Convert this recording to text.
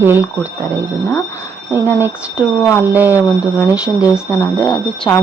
ಹೇಳ್ಕೊಡ್ತಾರೆ ಇದನ್ನು. ಇನ್ನು ನೆಕ್ಸ್ಟು ಅಲ್ಲೇ ಒಂದು ಗಣೇಶನ ದೇವಸ್ಥಾನ ಅಂದರೆ ಅದು.